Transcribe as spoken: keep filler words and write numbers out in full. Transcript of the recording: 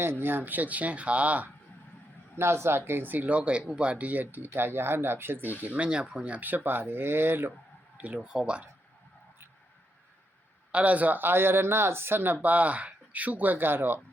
ဉာဏ်ဖြစ်ခြင်းဟာနစကိဉ္စိလောကေဥပါဒိယတိဒါယဟန္တာဖြစ်စေသည်မဂ်ဉာဏ်ဖိုလ်ဉာဏ်ဖြစ်ပါတယ်လို့ဒီလိုဟောပါတယ်အဲ့ဒါဆိုအာယတနဆယ့်နှစ်ပါးရှုကွက်ကတော့။